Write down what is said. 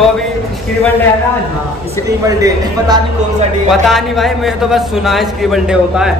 तो अभी scribble day है ना आज? हाँ, स्क्रिबल डे, पता नहीं कौन सा डे, पता नहीं भाई, मैं तो बस सुना है स्क्रिबल डे होता है।